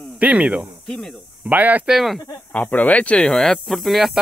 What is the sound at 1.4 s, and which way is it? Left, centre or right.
Speech, right.